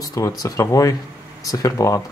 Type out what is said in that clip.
Отсутствует цифровой циферблат.